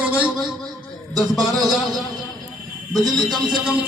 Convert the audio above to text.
हो गई 10-12 हजार, बिजली कम से कम।